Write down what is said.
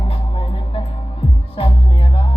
ไม่ได้เป็นฉันไม่รัก